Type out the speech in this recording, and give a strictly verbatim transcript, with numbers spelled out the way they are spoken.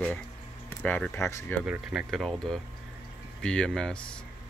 The battery packs together, connected all the B M S.